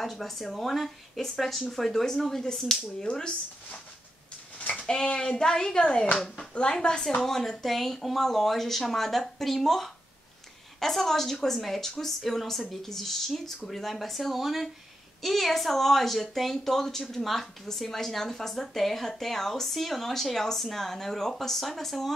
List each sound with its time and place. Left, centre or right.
0.0 s a woman's voice: centre
2.5 s speech: centre
4.6 s a sound: left
4.8 s a woman's voice: centre